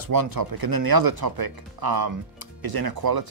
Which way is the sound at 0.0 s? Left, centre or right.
Right.